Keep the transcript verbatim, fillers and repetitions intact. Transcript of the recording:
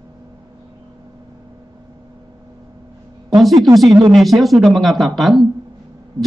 Konstitusi Indonesia sudah mengatakan.